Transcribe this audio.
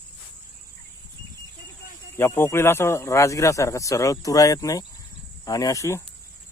या पोकळीला असं राजगिरासारखा सरळ तुरा येत नाही आणि अशी.